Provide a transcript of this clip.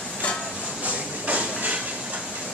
(no speech)